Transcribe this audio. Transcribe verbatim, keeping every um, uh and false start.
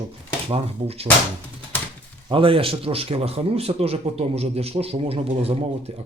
Щоб шланг був чорний. Але я ще трошки лаханувся, теж потім вже дійшло, що можна було замовити.